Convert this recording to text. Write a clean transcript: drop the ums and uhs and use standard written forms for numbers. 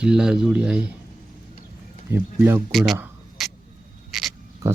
खिल्लार जोडी आहे. हे ब्लॅक घोडा.